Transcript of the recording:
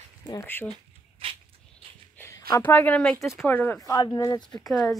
Actually, I'm probably gonna make this part of it 5 minutes because.